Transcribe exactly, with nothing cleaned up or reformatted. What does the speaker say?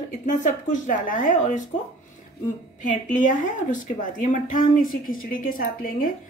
इतना सब कुछ डाला है और इसको फेंट लिया है। और उसके बाद ये मट्ठा हम इसी खिचड़ी के साथ लेंगे।